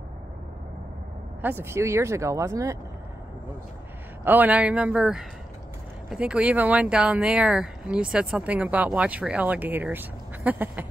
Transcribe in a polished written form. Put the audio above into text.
That was a few years ago, wasn't it? It was. Oh, and I remember, I think we even went down there and you said something about watch for alligators.